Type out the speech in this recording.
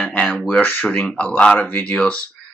And we're shooting a lot of videos.